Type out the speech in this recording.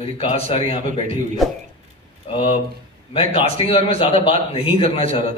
मेरी कास्ट सारी यहाँ पे बैठी हुई है। मैं कास्टिंग के बारे में ज़्यादा बात नहीं करना चाह रहा था।